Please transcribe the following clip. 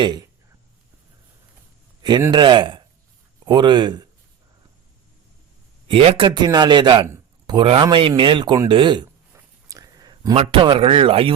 என்ற ஒரு ஏக்கத்தினாலேதான் பொறாமை மேல் கொண்டு மற்றவர்கள்.